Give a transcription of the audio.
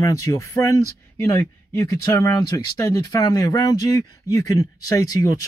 Around to your friends, you know, you could turn around to extended family around you. You can say to your